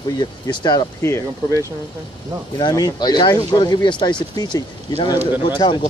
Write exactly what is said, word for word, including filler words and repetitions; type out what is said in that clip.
But you, you start up here. You on probation or anything? No. You know what I mean? The guy who's going to give you a slice of pizza, you're not going to go tell him, go.